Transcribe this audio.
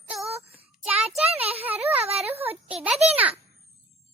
ಚಾಚಾ ನೆಹರು ಅವರು ಹುಟ್ಟಿದ ದಿನ.